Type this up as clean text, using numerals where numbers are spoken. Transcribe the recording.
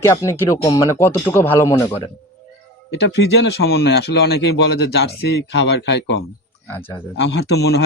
কি আপনি কিরকম মানে কতটুকু ভালো মনে করেন? এটা ফ্রিজিয়ানের সমন্বয়। আসলে অনেকেই বলে যে জার্সি খাবার খায় কম। আচ্ছা আচ্ছা। আমার তো মনে হয়।